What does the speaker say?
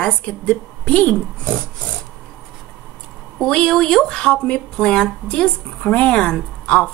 Asked the pig, "Will you help me plant this grain of